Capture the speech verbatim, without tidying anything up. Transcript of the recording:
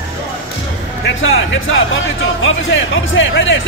Hips high, hips high, bump into him, bump his head, bump his head, right there.